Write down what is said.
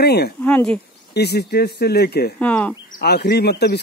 रही हैं? हाँ जी। इस स्टेज से लेके हाँ आखिरी मतलब।